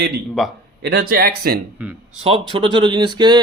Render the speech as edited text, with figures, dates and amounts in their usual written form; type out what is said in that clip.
Ready. বাহ। এটা হচ্ছে অ্যাকশন। সব ছোট ছোট জিনিসকে।